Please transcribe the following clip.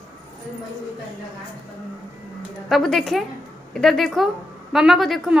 बाबू देखे, इधर देखो, मम्मा को देखो।